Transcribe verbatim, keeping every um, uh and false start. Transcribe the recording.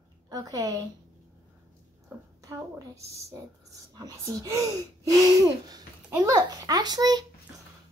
Okay. About what I said, it's not messy. And look, actually,